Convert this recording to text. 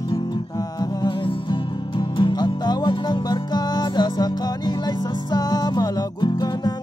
Katawag ng barkada sa kanila'y sasama, lagot ka ng